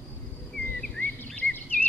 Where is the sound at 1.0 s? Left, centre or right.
Left.